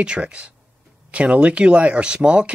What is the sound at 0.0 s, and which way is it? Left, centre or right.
Speech, right.